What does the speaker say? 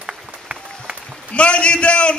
Manyi Deo.